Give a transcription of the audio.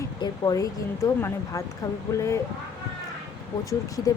এরপরেই কিন্তু মানে ভাত খাবে বলে প্রচুর খিদে।